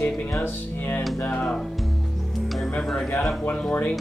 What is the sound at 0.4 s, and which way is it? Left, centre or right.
Speech, left.